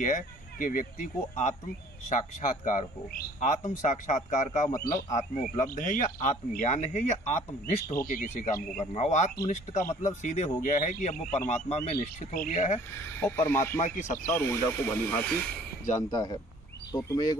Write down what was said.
है कि व्यक्ति को आत्म साक्षात्कार हो। आत्म साक्षात्कार का मतलब आत्म उपलब्ध है या आत्मज्ञान है या आत्मनिष्ठ होकर किसी काम को करना हो। आत्मनिष्ठ का मतलब सीधे हो गया है कि अब वो परमात्मा में निश्चित हो गया है और परमात्मा की सत्ता और ऊर्जा को भली भांति जानता है। तो तुम्हें एक